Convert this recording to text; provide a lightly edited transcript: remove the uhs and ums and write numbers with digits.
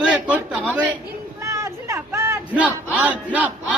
করতে হবে। ইনকলাব জিন্দাবাদ। জিন্দাবাদ, জিন্দাবাদ।